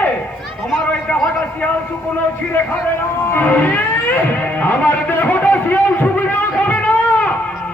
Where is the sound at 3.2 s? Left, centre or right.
Left.